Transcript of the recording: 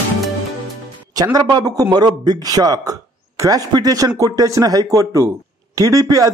చంద్రబాబుకు మరో big shock. Quash petition కొట్టేసిన high court. TDP.